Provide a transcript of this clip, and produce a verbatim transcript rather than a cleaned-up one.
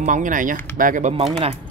Móng như này nhá, ba cái bấm móng như này.